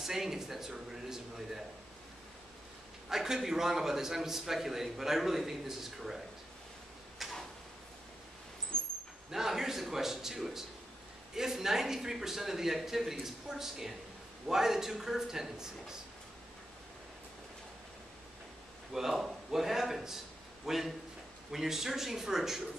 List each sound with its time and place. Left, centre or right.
0.0 s a man's voice: centre
3.1 s a man's voice: centre
7.2 s a sound: centre
8.7 s vehicle: centre
9.3 s a man's voice: centre
18.9 s a man's voice: centre